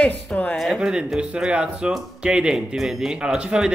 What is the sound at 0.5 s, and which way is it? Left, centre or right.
Speech, centre.